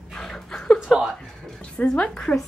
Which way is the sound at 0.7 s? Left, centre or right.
Centre.